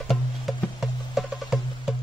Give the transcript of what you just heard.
(no speech)